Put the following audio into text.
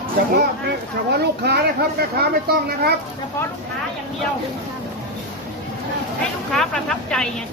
เฉพาะลูกค้านะครับแม่ค้าไม่ต้องนะครับ เฉพาะลูกค้าอย่างเดียว ให้ลูกค้าประทับใจไง